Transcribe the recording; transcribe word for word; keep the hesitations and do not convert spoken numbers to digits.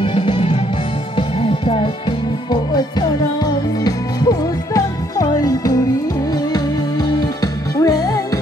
햇살 핀 꽃처럼 웃던 얼굴이. 왜.